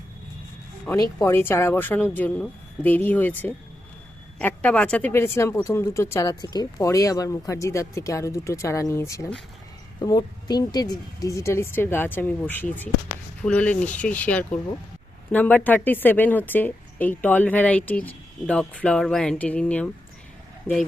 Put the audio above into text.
অনেক পরে চারা বসানোর জন্য দেরি হয়েছে। একটা বাঁচাতে পেরেছিলাম প্রথম দুটো চারা থেকে, পরে আবার মুখার্জিদার থেকে আরও দুটো চারা নিয়েছিলাম। তো মোট তিনটে ডিজিটালিস্টের গাছ আমি বসিয়েছি। ফুল হলে নিশ্চয়ই শেয়ার করব। নাম্বার 37 হচ্ছে এই টল ভ্যারাইটির ডগ ফ্লাওয়ার বা অ্যান্টেরিনিয়াম যাই।